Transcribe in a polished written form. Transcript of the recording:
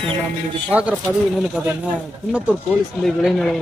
நாம் இன்றைக்கி பார்க்குற பதிவு என்னென்னு பார்த்தீங்கன்னா, குன்னத்தூர் கோழி சந்தை விலை நிலவரம்.